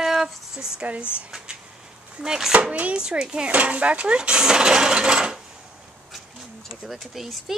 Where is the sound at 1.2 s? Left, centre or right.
Centre.